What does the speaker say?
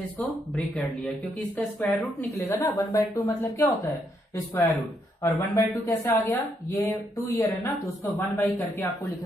इसको ब्रेक कर लिया क्योंकि इसका स्क्वायर रूट निकलेगा ना, 1/2 मतलब क्या होता है स्क्वायर रूट, और 1/2 कैसे आ गया, ये 2 ईयर है ना, तो उसको 1 बाई करके आपको लिखना।